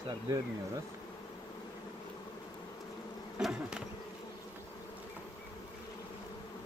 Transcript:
Bölmüyoruz.